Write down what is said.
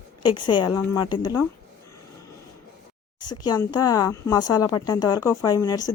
Eggs వేయాలన్నమాట. ఇందులో ఎగ్స్కి అంతా మసాలా పట్టేంత వరకు 5 మినిట్స్.